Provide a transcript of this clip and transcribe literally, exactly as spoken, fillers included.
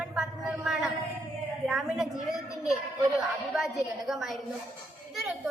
പാത്ര നിർമ്മാണം ഗ്രാമീണ ജീവിതത്തിന്റെ ഒരു അവിഭാജ്യ ഘടകമായിരുന്നു. ഇതൊരു.